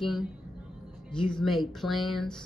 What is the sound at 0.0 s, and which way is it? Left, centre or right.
Speech, centre.